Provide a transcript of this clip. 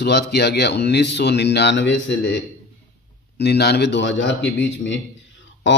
शुरुआत किया गया 1999 से ले 99 2000 के बीच में।